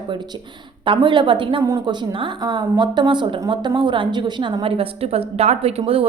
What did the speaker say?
போயிடுச்சு. தமிழில் பார்த்தீங்கன்னா 3 கொஷின் தான். மொத்தமாக சொல்கிறேன், மொத்தமாக ஒரு 5 கொஷின் அந்த மாதிரி. ஃபஸ்ட்டு டாட் வைக்கும்போது.